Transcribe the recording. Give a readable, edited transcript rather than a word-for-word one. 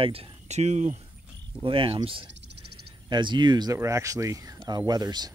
Tagged two lambs as ewes that were actually wethers.